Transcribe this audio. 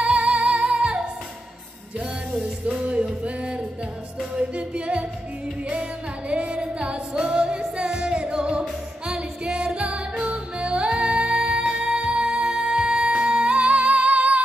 Ya no estoy oferta, estoy de pie y bien alerta, soy cero, a la izquierda no me ves.